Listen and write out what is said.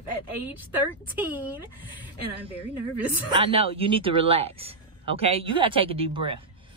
At age 13, and I'm very nervous. I know, you need to relax, okay? You got to take a deep breath.